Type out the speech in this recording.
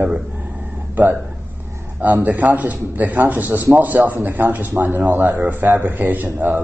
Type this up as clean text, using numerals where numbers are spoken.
But the conscious, the small self and the conscious mind and all that are a fabrication of